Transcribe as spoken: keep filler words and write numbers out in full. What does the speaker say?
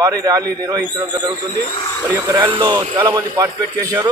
భారీ ర్యాలీ నిర్వహించడం జరుగుతుంది. మరి ఈ యొక్క ర్యాలీలో చాలా మంది పార్టిసిపేట్ చేశారు.